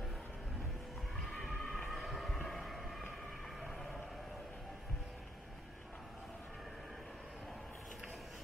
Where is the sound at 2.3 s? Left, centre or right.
Centre.